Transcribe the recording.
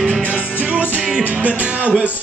Got to see, but now it's.